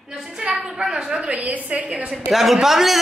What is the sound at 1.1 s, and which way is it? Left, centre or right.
Speech, right.